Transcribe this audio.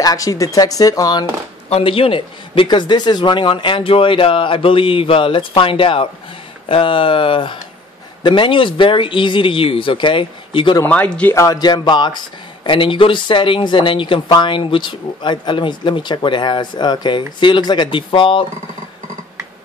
Actually detects it on the unit, because this is running on Android, I believe. Let's find out. The menu is very easy to use, okay? You go to my Gembox, and then you go to settings, and then you can find which, let me check what it has. Okay, see, it looks like a default.